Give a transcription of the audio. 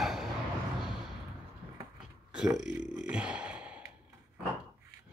Okay.